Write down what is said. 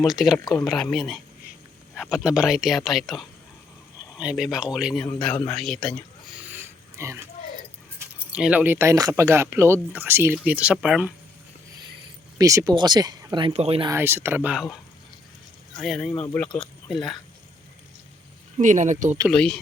Multigraft ko, marami yan eh. Apat na variety yata ito. Ay, iba-iba kulay niya ng dahon, makikita nyo. Ayan. Ngayon lang ulit tayo nakapag-upload, nakasilip dito sa farm. Busy po kasi, marami po ako inaayos sa trabaho. Ayan, yung mga bulaklak nila. Hindi na nagtutuloy.